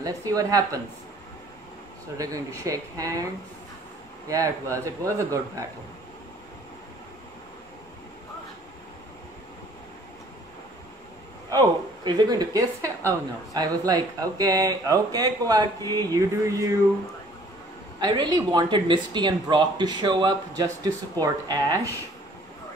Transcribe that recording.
Let's see what happens. So they're going to shake hands. Yeah, it was a good battle. Oh, is it going to kiss him? Oh no. I was like, okay, okay, Kawaki, you do you. I really wanted Misty and Brock to show up just to support Ash.